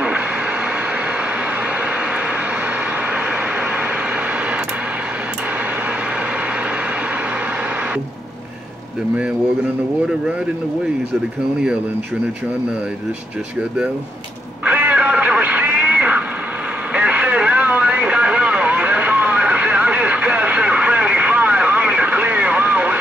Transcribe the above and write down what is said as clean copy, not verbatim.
The man walking on the water, riding the waves of the Coney Island, Trinitron 9. Just got down. Cleared out to receive and said, now I ain't got none of them. That's all I can say. I'm just passing a friendly 5. I'm in the clear.